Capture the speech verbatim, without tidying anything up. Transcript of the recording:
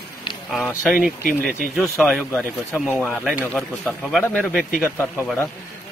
सैनिक टिमले चाहिँ जो सहयोग गरेको छ, म उहाँहरूलाई नगरको तर्फबाट, मेरो व्यक्तिगत तर्फबाट।